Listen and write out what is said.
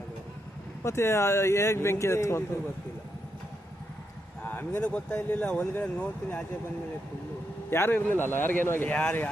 ಮತ್ತೆ ಹೇಗೆ ಬೆಂಕಿ ಹತ್ಕೊಂತು? ಗೊತ್ತಿಲ್ಲ ನಮಗೇನು ಗೊತ್ತಾಗಲಿಲ್ಲ. ಒಳಗಡೆ ನೋಡ್ತೀನಿ, ಆಚೆ ಬಂದಮೇಲೆ ಫುಲ್ಲು. ಯಾರು ಇರಲಿಲ್ಲ ಅಲ್ಲ? ಯಾರಿಗೇನೂ ಆಗಿಲ್ಲ? ಯಾರು.